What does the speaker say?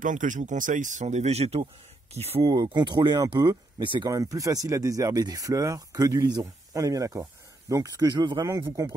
Plantes que je vous conseille, ce sont des végétaux qu'il faut contrôler un peu, mais c'est quand même plus facile à désherber des fleurs que du liseron. On est bien d'accord. Donc ce que je veux vraiment que vous compreniez,